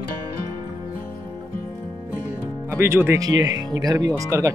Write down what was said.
अभी जो देखिए इधर भी ऑस्कर का।